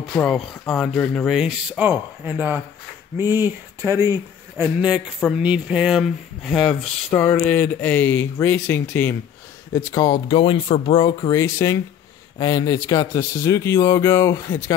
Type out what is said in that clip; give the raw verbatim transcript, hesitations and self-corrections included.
GoPro on during the race. Oh, and uh, me, Teddy, and Nick from Neepam have started a racing team. It's called Going for Broke Racing, and it's got the Suzuki logo. It's got